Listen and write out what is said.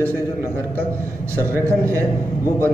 से जो नहर का संरेखन है वो।